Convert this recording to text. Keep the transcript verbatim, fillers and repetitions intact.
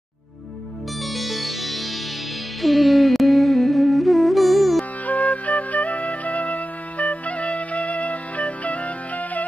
(no speech)